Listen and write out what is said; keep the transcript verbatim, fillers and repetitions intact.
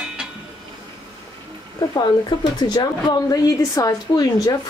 Kapağını kapatacağım. Toplamda yedi saat boyunca.